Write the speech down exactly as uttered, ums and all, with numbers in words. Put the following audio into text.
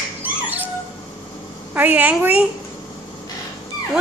Are you angry?